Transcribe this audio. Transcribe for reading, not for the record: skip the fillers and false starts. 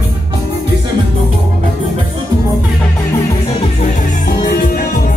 Y se me antojó darte un beso en tu boquita. Ese dulce beso me viene por.